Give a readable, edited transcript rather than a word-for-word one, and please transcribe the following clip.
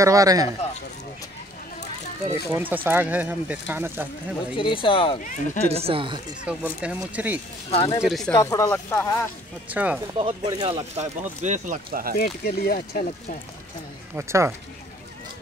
करवा रहे हैं। ये कौन सा साग है हम दिखाना चाहते हैं भाई। मुचरी साग। मुचरी साग इसको बोलते हैं मुचरी। खाने में तीखा थोड़ा लगता है। अच्छा, बहुत बढ़िया लगता है, बहुत बेस लगता है, पेट के लिए अच्छा लगता है। अच्छा।